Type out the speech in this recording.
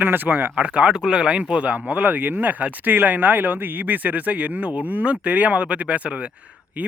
நினச்சிக்குவாங்க, அட காட்டுக்குள்ளே லைன் போதா, முதல்ல அது என்ன ஹெச்டி லைனா இல்லை வந்து இபி சர்வீஸா என்ன ஒன்றும் தெரியாமல் அதை பற்றி பேசுறது.